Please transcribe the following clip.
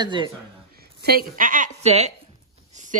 Is it? Take, sit. Sit.